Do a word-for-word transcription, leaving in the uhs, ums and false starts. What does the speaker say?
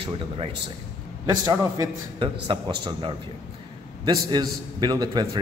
Show it on the right side. Let's start off with the subcostal nerve here. This is below the twelfth.